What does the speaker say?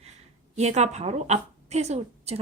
얘가 바로 앞에서 제가